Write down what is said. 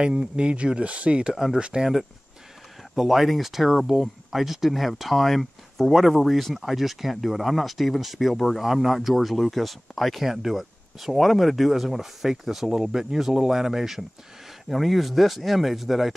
I need you to see to understand it. The lighting is terrible. I just didn't have time. For whatever reason, I just can't do it. I'm not Steven Spielberg. I'm not George Lucas. I can't do it. So what I'm going to do is I'm going to fake this a little bit and use a little animation. I'm going to use this image that I